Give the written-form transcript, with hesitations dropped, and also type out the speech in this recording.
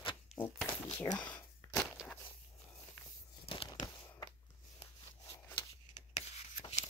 Let's see here.